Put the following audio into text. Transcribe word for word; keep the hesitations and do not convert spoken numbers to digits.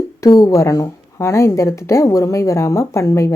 தூ வரணும். ஆனால் இந்த இடத்துல ஒருமை வராமல் பன்மை.